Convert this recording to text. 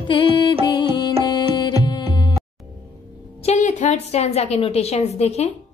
दिन रैन। चलिए third stanza के नोटेशंस देखें।